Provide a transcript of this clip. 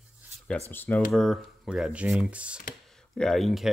We got some Snover, we got Jinx, we got Inkay.